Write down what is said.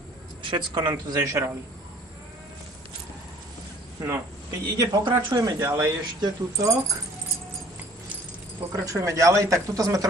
Všetko nám to zežrali. No, keď ide, pokračujeme ďalej ešte tuto. Pokračujeme ďalej, tak tuto sme